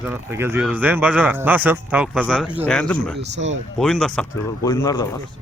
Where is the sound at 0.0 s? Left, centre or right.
Centre.